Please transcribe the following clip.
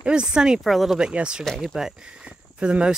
It was sunny for a little bit yesterday, but for the most